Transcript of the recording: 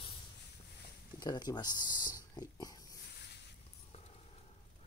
いただきます。はい。